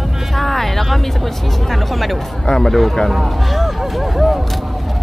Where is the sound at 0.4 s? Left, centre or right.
Centre.